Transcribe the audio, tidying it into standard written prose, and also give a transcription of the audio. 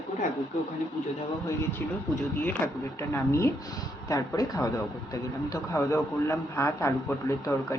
ঠাকুরকে ওখানে পুজো দেওয়া হয়ে গেছিলো, পুজো দিয়ে ঠাকুরেরটা নামিয়ে তারপরে খাওয়া দাওয়া করতে গেলাম। তো খাওয়া দাওয়া করলাম ভাত, আলু পটলের তরকারি।